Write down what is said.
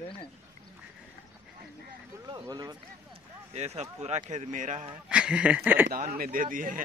बोलो बोलो। ये सब पूरा खेत मेरा है, सब दान में दे दिए।